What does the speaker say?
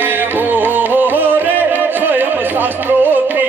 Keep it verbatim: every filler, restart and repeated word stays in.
ઓ રે સ્વયં શાસ્ત્રો.